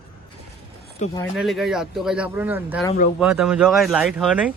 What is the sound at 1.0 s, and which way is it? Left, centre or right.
Speech, centre.